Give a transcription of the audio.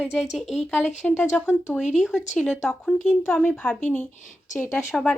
হয়ে যায় যে এই কালেকশানটা যখন তৈরি হচ্ছিল তখন কিন্তু আমি ভাবিনি যে এটা সবার।